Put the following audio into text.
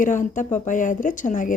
ಇರೋ ಅಂಥ ಪಪಾಯ ಆದರೆ ಚೆನ್ನಾಗಿರುತ್ತೆ.